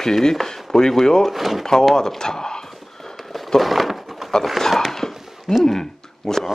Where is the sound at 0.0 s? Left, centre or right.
Centre.